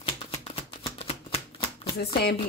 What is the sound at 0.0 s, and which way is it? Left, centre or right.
Shuffling cards, left.